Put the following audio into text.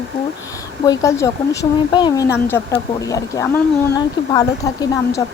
দুপুর বৈকাল যখনই সময় পাই আমি নাম জপটা করি আর কি। আমার মন আর কি ভালো থাকে নাম জপ।